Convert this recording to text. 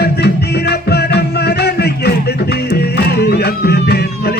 சித்திரப்படம் அதனை எடுத்து அங்கு தேன்மொழி.